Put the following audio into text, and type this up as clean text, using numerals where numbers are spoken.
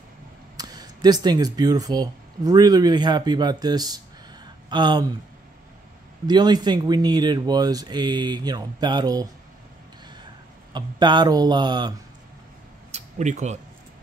This thing is beautiful. Really, really happy about this. The only thing we needed was a, you know, battle, what do you call it?